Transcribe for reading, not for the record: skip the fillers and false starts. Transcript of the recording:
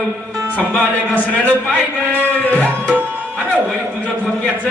संभाल घसरल पाय ग. अरे वय तुझं धोक्याचं.